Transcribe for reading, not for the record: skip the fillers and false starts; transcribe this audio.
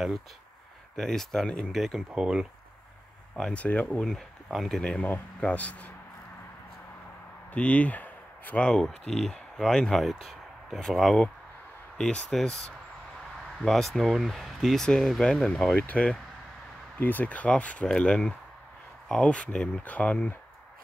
Der ist dann im Gegenpol ein sehr unangenehmer Gast. Die Frau, die Reinheit der Frau ist es, was nun diese Wellen heute, diese Kraftwellen aufnehmen kann.